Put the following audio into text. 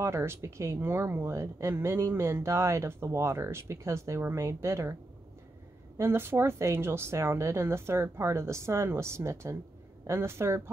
Waters became wormwood, and many men died of the waters, because they were made bitter. And the fourth angel sounded, and the third part of the sun was smitten, and the third